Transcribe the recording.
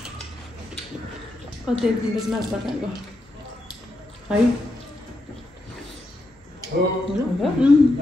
कति दिनपछि मासु भात खाएको है।